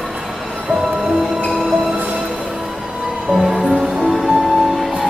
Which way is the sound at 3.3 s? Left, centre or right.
Centre.